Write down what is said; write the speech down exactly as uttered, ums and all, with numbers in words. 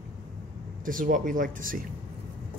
This is what we like to see.